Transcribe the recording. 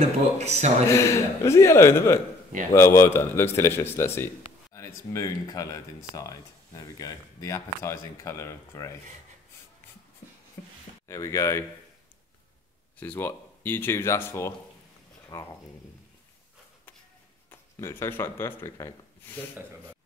The book, so I did it yellow. Was it yellow in the book? Yeah. Well done. It looks delicious. Let's eat. And it's moon coloured inside. There we go. The appetising colour of grey. There we go. This is what YouTube's asked for. Oh. It tastes like birthday cake. It does taste like birthday.